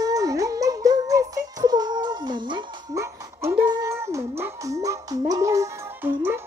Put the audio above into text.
Le McDo, oui, c'est trop bon. Maman, McDo, maman, maman, maman.